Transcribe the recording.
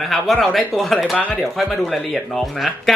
นะครับว่าเราได้ตัวอะไรบ้างก็เดี๋ยวค่อยมาดูรายละเอียดน้องนะ